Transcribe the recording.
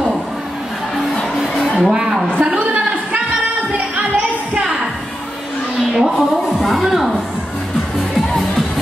Wow. Saluden a las cámaras de Aleska. Oh, oh, vámonos.